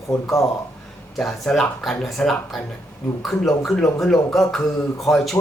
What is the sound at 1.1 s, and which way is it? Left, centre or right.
Speech, centre.